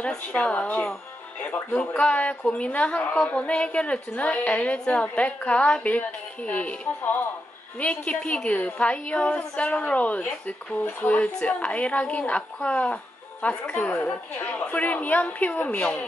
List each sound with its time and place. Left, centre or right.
0.1 s a woman's voice: left